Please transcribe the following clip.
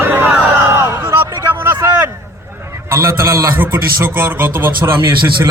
হুজুর, আপনি কেমন আছেন? আল্লাহ তাআলার লাখো কোটি শুকর, গত বছর আমি এসেছিলাম।